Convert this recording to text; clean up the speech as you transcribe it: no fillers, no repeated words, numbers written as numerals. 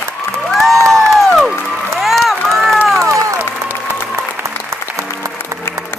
Woo! Yeah, Miles!